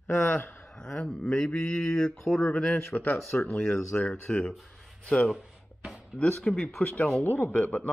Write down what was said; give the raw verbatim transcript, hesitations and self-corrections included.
Uh, maybe a quarter of an inch, but that certainly is there too. So this can be pushed down a little bit, but not.